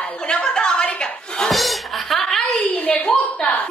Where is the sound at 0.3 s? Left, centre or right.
Centre.